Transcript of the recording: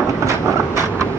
(no speech)